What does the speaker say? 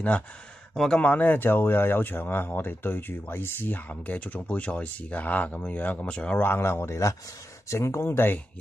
啊。咁啊，今晚咧就又有場啊，我哋對住韋斯咸嘅足總杯賽事嘅吓，咁樣樣，咁啊上一 round 啦，我哋咧成功地。